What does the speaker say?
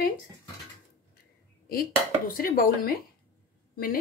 friends, एक दूसरे bowl में मैंने